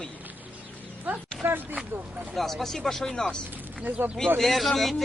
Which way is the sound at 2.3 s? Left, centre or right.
Centre.